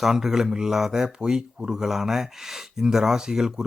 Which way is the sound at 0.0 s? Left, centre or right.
Centre.